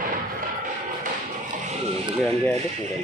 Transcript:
Bilang dia ada.